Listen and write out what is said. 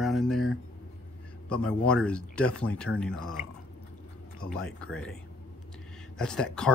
Around in there, but my water is definitely turning a light gray. That's that.